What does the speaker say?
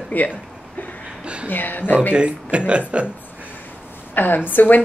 Yeah. Yeah, that makes sense. So when